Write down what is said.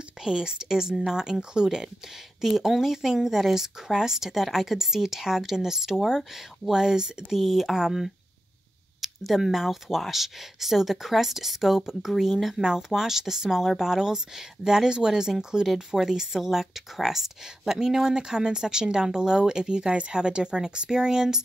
Toothpaste is not included. The only thing that is Crest that I could see tagged in the store was the mouthwash. So the Crest Scope green mouthwash, the smaller bottles, that is what is included for the Select Crest. Let me know in the comment section down below if you guys have a different experience.